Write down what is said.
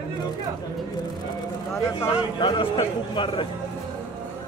दादा साहब मार रहे।